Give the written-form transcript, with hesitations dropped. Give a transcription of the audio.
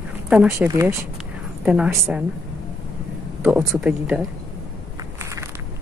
Ta naše věž, ten náš sen, to, o co teď jde.